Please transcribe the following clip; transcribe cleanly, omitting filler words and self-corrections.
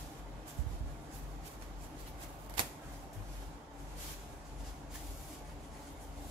(no speech)